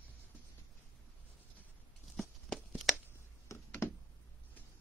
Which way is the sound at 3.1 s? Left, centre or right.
Left.